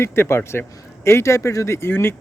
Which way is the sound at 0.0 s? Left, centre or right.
Left.